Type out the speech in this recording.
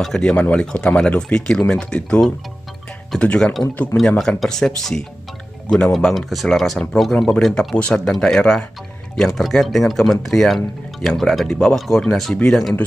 Kediaman Wali Kota Manado Vicky Lumentut itu ditujukan untuk menyamakan persepsi guna membangun keselarasan program pemerintah pusat dan daerah yang terkait dengan kementerian yang berada di bawah koordinasi bidang industri.